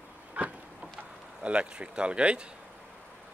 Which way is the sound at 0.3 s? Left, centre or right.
Right.